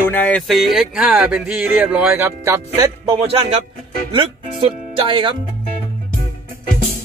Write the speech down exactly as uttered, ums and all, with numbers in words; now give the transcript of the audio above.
อยู่ใน ซี เอ็กซ์ ห้า เป็นที่เรียบร้อยครับ กับเซ็ตโปรโมชั่นครับ ลึกสุดใจครับ